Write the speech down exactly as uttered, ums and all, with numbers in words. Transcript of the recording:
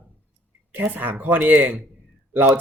แค่ สาม ข้อนี้เอง เรา